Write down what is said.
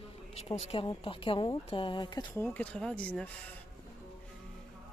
Je pense 40 par 40 à 4,99 €.